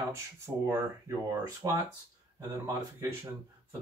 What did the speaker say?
Crouch for your squats, and then a modification for